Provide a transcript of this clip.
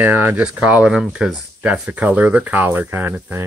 And I'm just calling them because that's the color of their collar kind of thing.